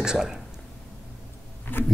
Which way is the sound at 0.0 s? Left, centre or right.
Centre.